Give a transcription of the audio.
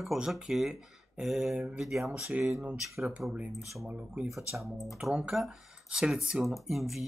Cosa che vediamo se non ci crea problemi, insomma. Allora, quindi facciamo tronca, seleziono invio.